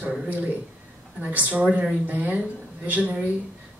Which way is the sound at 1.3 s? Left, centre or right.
Right.